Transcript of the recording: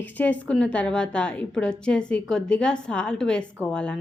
Mix చేసుకున్న తర్వాత ఇప్పుడు వచ్చేసి కొద్దిగా సాల్ట్ వేసుకోవాలండి.